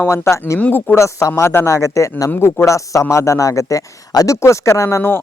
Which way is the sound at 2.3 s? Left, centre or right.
Left.